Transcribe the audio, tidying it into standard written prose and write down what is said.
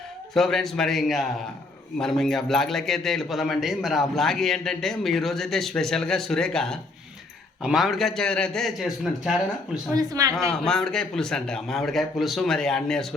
So friends, మరి ఇంకా మనం ఇంకా బ్లాగ్లకి అయితే వెళ్ళిపోదామండి. మరి ఆ బ్లాగ్ ఏంటంటే ఈ రోజైతే స్పెషల్గా సురేఖ ఆ మామిడికాయ చారు అయితే చేస్తుందండి. చారేనా పులుసు? పులుసు, మామిడికాయ. మామిడికాయ పులుసు అంట. మామిడికాయ పులుసు మరి అన్నీ.